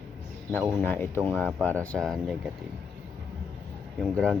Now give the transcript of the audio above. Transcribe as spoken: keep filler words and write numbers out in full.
Nauna itong uh, para sa negative. Yung ground.